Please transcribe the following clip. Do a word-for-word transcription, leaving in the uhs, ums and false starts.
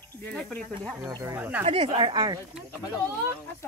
Prito diha. We are very lucky. Adi R R.